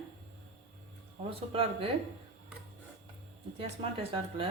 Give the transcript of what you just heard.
அவ்வளோ சூப்பராக இருக்குது, வித்தியாசமான டேஸ்ட்டாக இருக்குல்ல.